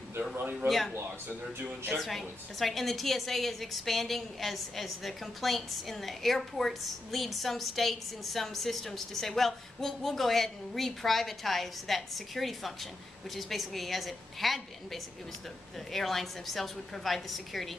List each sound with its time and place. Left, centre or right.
0.4 s a man's voice: right
0.7 s a woman's voice: centre
2.0 s a woman's voice: centre